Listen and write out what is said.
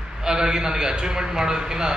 ಹಾಗಾಗಿ ನನಗೆ ಅಚೀವ್ಮೆಂಟ್ ಮಾಡೋದಕ್ಕಿಂತ.